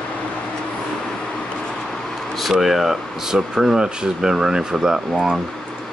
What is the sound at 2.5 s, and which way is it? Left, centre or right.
Speech, centre.